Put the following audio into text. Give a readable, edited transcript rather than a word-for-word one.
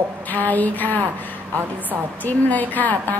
ไทยค่ะ เอาดินสอจิ้มเลยค่ะตาม